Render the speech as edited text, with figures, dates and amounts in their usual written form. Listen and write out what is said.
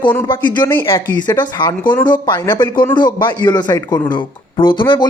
Conure পাখির জন্যই একই, সেটা সান কনুর হোক, পাইনাপেল কনুর হোক বা yellow side conure হোক। প্রথমে বলি।